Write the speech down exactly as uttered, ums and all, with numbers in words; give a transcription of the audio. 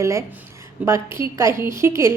आहे, बाकी काहीही केलं.